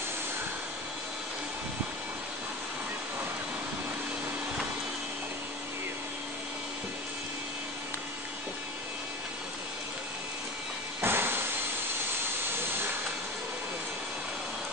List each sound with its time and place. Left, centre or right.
11.0 s vehicle: right